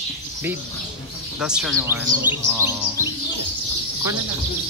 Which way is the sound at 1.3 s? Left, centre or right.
Centre.